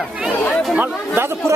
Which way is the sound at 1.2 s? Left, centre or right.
Right.